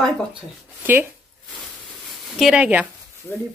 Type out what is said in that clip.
के रह गया?